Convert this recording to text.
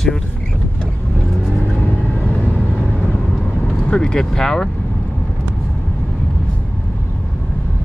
Shield. Pretty good power.